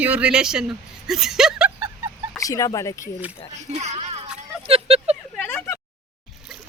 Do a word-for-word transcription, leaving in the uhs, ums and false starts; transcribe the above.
ಇವ್ರ ರಿಲೇಷನ್. ಶಿಲಾ ಬಾಲಕಿಯರಿದ್ದಾರೆ.